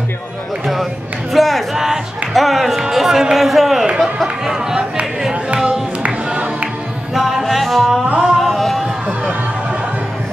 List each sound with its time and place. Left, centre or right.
1.3 s speech: centre
4.0 s a sound: centre
6.0 s music: right
7.2 s music: centre